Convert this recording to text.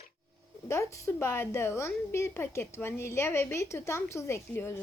4 su bardağı un, 1 paket vanilya ve 1 tutam tuz ekliyoruz.